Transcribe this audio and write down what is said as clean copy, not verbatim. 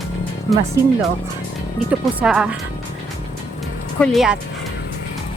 Masinloc. Dito po sa Culiat.